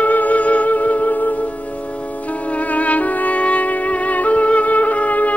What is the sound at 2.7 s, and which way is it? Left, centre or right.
Music, left.